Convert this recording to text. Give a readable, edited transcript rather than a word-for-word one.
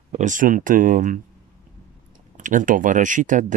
Sunt întovărășite.